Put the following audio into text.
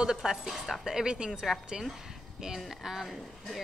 All the plastic stuff that everything's wrapped in here.